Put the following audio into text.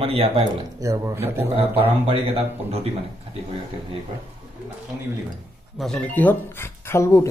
মানে ইয়াৰ পৰাই ওলায়। ইয়াৰ পৰা। পাৰম্পৰিক এটা পদ্ধতি মানে খাটি সৰিয়হ তেল হেৰি কৰা। নাচনী বুলি কয়। নাচনী কিহত? খালবোতে।